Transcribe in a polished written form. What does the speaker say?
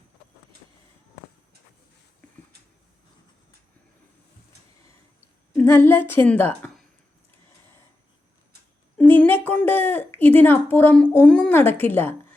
നല്ല ചിന്ത. നിന്നെക്കൊണ്ട് ഇതിനപ്പുറം ഒന്നും നടക്കില്ല.